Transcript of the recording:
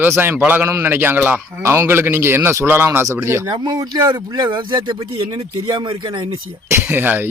விவசாயம் பழகணும்னு நினைக்காங்களா, அவங்களுக்கு நீங்க என்ன சொல்லலாம்னு ஆசைப்படுறீங்க? நம்ம வீட்டுல ஒரு புள்ள விவசாயத்தை பத்தி என்னன்னு தெரியாம இருக்க நான் என்ன செய்ய?